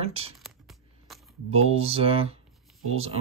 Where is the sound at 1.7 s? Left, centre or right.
Centre.